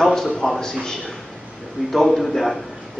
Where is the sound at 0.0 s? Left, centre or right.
Centre.